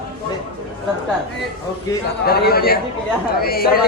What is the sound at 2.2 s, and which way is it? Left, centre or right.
A man's voice, left.